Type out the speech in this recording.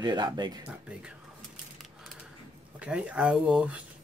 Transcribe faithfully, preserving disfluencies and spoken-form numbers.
Do it that big. That big. Okay, I will.